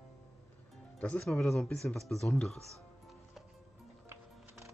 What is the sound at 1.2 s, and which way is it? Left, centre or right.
Speech, centre.